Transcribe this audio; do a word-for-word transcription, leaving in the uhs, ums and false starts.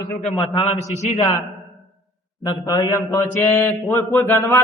છું કે મથાળામાં શીશી જા, નકર એમ તો છે કોઈ કોઈ ગનવા.